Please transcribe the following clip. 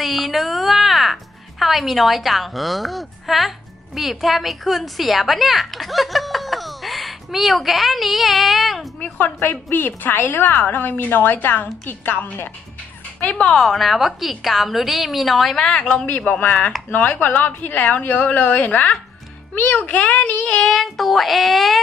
สีเนื้อ ทำไมมีน้อยจัง ฮะ บีบแทบไม่ขึ้นเสียปะเนี่ย มีอยู่แค่นี้เอง มีคนไปบีบใช้หรือเปล่าทำไมมีน้อยจัง กี่กรัมเนี่ย ไม่บอกนะว่ากี่กรัมดูดิ มีน้อยมาก ลองบีบออกมา น้อยกว่ารอบที่แล้วเยอะเลยเห็นปะ มีอยู่แค่นี้เองตัวเอ